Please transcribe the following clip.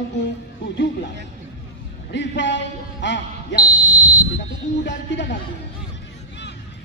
Punggung 17 Rival Ahyar. Kita tunggu dan kita nanti.